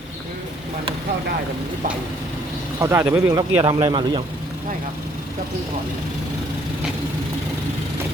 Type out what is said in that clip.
คือมันเข้าได้แต่มันไม่ไป เข้าได้แต่ไม่วิ่งแล้วเกียร์ทำอะไรมาหรือยัง ใช่ครับ ก็เพิ่งถอดนี่แหละ